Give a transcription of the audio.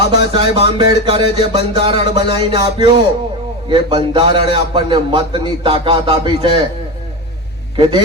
બાબા સાહેબ આંબેડકરે જે બંધારણ બનાવીને આપ્યું, એ બંધારણે આપણને મતની તાકાત આપી છે કે.